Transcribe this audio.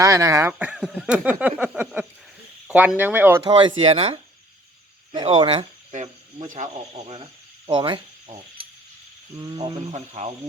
ได้นะครับ ควันยังไม่ออกท่อไอเสียนะ ไม่ออกนะ แต่เมื่อเช้าออกแล้วนะ ออกไหม ออก ออกเป็นควันขาว